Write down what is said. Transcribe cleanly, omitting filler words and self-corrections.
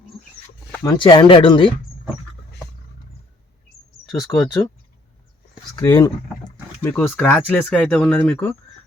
మంచి ఆండ్రాయిడ్ ఉంది, చూసుకోవచ్చు. స్క్రీన్ మీకు స్క్రాచ్ లెస్గా అయితే ఉన్నది మీకు.